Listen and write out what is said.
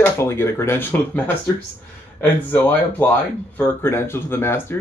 Definitely get a credential to the Masters. And so I applied for a credential to the Masters.